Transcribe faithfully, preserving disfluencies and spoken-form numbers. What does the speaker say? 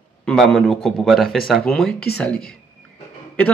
M pa mande w kòb pou pa ta fè sa pou mwen, kisa li ye?